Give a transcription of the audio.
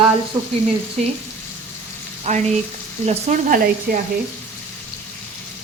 लाल सुकी मिरची आणि लसूण घालायची आहे.